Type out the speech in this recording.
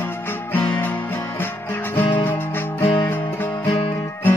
(no speech)